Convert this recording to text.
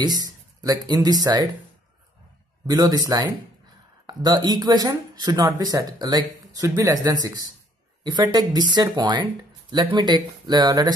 Like in this side, below this line, the equation should not be set, like should be less than 6. If I take this side point, let us